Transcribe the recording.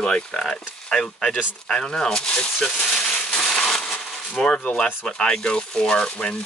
Like that. I don't know. It's just more of the less what I go for when